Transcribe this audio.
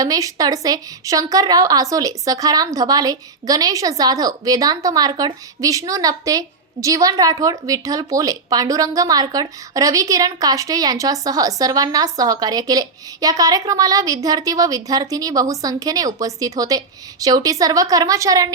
रमेश तडसे, शंकरराव आसोले, सखाराम धबाले, गणेश जाधव, वेदांत मारकड, विष्णू नप्ते, जीवन राठोड, विठ्ठल पोले, पांडुरंग मारकड, रवी किरण काष्टे यांच्यासह सर्वांना सहकार्य केले. या कार्यक्रमाला विद्यार्थी व विद्यार्थिनी बहुसंख्येने उपस्थित होते. शेवटी सर्व कर्मचाऱ्यांनी.